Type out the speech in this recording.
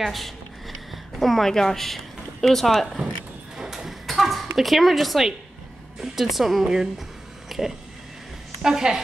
Gosh. Oh my gosh. It was hot. Hot. The camera just did something weird. Okay. Okay.